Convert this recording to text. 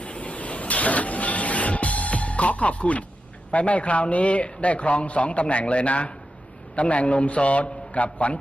ขอขอบคุณ ไฟไหม้คราวนี้ได้ครองสองตำแหน่งเลยนะ ตำแหน่งหนุ่มโสดกับขวัญ